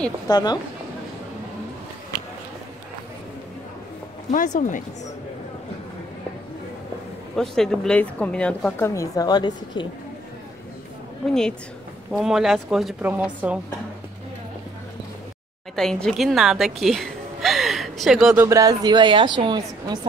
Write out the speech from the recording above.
Bonito, tá não? Mais ou menos. Gostei do blazer combinando com a camisa. Olha esse aqui. Bonito. Vamos olhar as cores de promoção. Tá indignada aqui. Chegou do Brasil, aí acha uns.